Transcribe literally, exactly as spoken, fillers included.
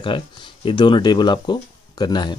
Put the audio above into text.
है, ये दोनों टेबल आपको करना है।